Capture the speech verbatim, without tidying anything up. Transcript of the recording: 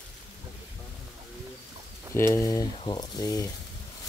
Qué jodido.